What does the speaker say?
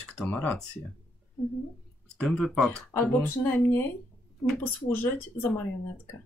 Kto ma rację. W tym wypadku. Albo przynajmniej nie posłużyć za marionetkę.